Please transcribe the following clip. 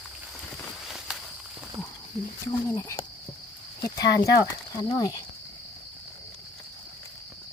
โอ้ อยู่ในจุ่มนี่แหละ เห็ดถ่านเจ้า ถ่านน้อย